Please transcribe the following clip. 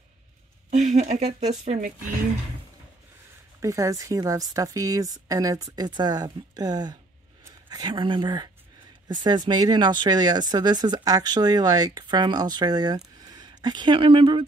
I got this for Mickey because he loves stuffies, and it's a I can't remember. It says made in Australia. So this is actually like from Australia. I can't remember what